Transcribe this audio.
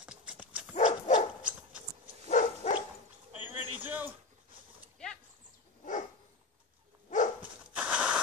Are you ready, Jill? Yep.